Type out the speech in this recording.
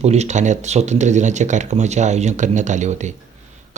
Police ठाण्यात स्वातंत्र्य दिनाच्या कार्यक्रमाचे आयोजन करण्यात आले होते.